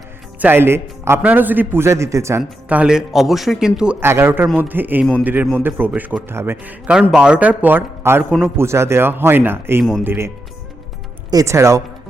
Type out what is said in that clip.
চাইলে আপনারা যদি পূজা দিতে চান তাহলে অবশ্যই কিন্তু 11টার মধ্যে এই মন্দিরের মধ্যে প্রবেশ করতে হবে, কারণ 12টার পর আর কোনো পূজা দেওয়া হয় না এই মন্দিরে। এছাড়াও।